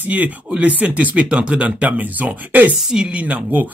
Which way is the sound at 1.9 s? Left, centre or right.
Right.